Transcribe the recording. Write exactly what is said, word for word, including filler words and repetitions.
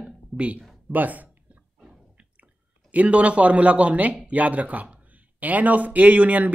B. बस इन दोनों formula को हमने याद रखा। N of A union.